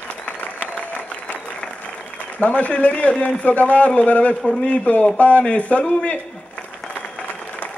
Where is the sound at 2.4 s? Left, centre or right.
Left.